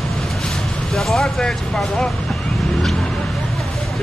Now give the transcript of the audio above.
食无遐济，100就好。